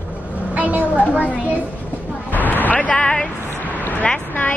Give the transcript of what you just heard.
I know what was this. Alright guys, last night.